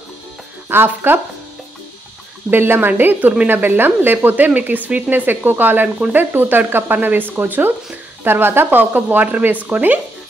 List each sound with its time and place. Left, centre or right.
0.7 s speech: right
2.5 s speech: right